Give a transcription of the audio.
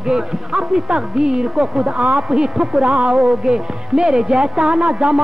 अपनी तकदीर को खुद आप ही ठुकराओगे, मेरे जैसा ना जमा।